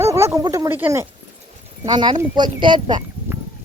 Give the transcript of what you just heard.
அதுக்குள்ளே கும்பிட்டு முடிக்கணும். நான் நடந்து போய்க்கிட்டே இருப்பேன்.